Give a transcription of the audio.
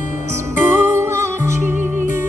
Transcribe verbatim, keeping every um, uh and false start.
Sebuah.